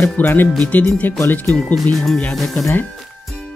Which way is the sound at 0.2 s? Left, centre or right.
Left.